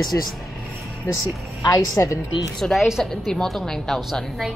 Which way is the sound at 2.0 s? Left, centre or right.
Left.